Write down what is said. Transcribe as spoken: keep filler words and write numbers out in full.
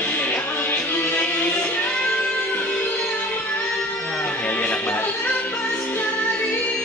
Ah, Melly enak banget.